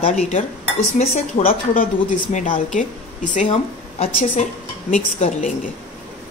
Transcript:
आधा लीटर, उसमें से थोड़ा थोड़ा दूध इसमें डाल के इसे हम अच्छे से मिक्स कर लेंगे।